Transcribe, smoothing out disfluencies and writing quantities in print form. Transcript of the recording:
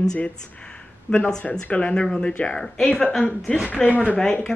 Zit mijn adventskalender van dit jaar. Even een disclaimer erbij. Ik heb